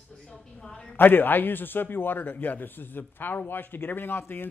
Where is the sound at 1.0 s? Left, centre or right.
Left.